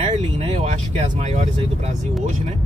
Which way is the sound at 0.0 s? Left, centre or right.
Right.